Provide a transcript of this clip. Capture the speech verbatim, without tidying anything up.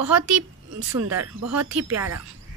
बहुत ही सुंदर, बहुत ही प्यारा।